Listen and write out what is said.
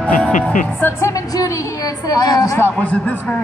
So Tim and Judy here. It's their I have to stop. Was it this very?